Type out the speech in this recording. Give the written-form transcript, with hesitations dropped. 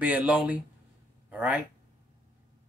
Bed lonely. All right?